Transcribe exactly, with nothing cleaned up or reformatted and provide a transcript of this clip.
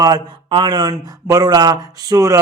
Anand, Baroda, Surat.